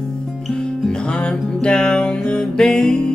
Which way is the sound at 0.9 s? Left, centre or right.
Centre.